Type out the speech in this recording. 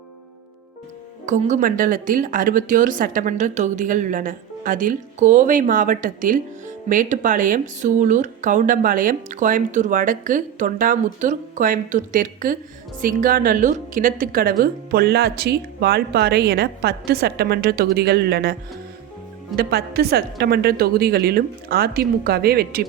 கொங்கு மண்டலத்தில் 61 சட்டமன்ற தொகுதிகள் உள்ளன. அதில் கோவை மாவட்டத்தில் மேட்டுப்பாளையம், சூலூர், கவுண்டம்பாளையம், கோயம்புத்தூர் வடக்கு, தொண்டாமுத்தூர், கோயம்புத்தூர் தெற்கு, சிங்காநல்லூர், கிணத்துக்கடவு, பொள்ளாச்சி, வால்பாறை என 10 சட்டமன்ற தொகுதிகள் உள்ளன. இந்த 10 சட்டமன்ற தொகுதிகளிலும் அதிமுகவே வெற்றி.